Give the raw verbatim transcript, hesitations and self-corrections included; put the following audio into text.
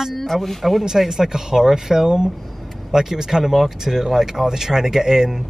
I wouldn't, I wouldn't say it's like a horror film. Like, it was kind of marketed at like, oh, they're trying to get in.